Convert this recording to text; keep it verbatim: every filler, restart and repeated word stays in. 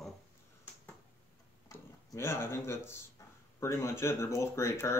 Yeah, I think that's pretty much it. They're both great cards.